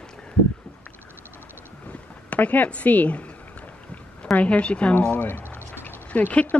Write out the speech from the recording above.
I can't see. All right, here she comes. She's going to kick the